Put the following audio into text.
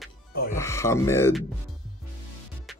Oh, yeah. Ahmed.